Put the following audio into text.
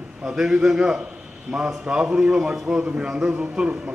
అదేవిధంగా మా స్టాఫ్ను కూడా మర్చిపోవద్దు, మీరు అందరూ చూస్తారు.